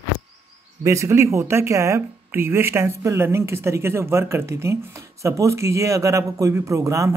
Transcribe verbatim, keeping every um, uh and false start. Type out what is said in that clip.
Basically होता क्या है, प्रीवियस टाइम्स पे लर्निंग किस तरीके से वर्क करती थी। सपोज़ कीजिए अगर आपका कोई भी प्रोग्राम।